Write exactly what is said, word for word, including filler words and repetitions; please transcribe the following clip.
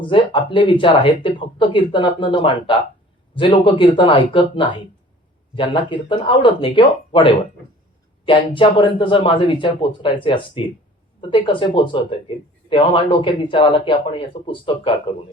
जे आपले विचार आहेत ते फक्त कीर्तनातनं न मांडता, जे लोक कीर्तन ऐकत नाहीत, ज्यांना कीर्तन आवडत नाही किंवा व्हॉटएव्हर, त्यांच्यापर्यंत जर माझे विचार पोचवायचे असतील तर ते कसे पोचवता येतील? तेव्हा माझ्या डोक्यात विचार आला की आपण याचं पुस्तक का करू नये.